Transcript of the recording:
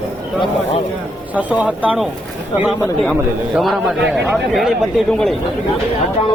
697. પીળી પત્તી ડુંગળી.